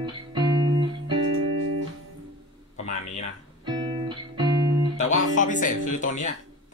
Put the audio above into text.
ประมาณนี้นะ แต่ว่าข้อพิเศษคือตัวเนี้ย